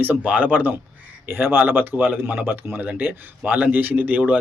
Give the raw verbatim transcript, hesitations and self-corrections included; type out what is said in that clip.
కనీసం బాధపడదాం. ఏహే వాళ్ళ బతుకు వాళ్ళది, మన బతుకు మనది అంటే వాళ్ళని చేసింది దేవుడు.